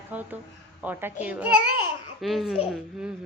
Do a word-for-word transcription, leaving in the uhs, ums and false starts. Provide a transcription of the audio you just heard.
দেখাও তো অটা কে। হুম হুম হুম হুম।